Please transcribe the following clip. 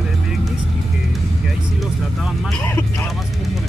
MX y que ahí sí los trataban mal, nada más poco.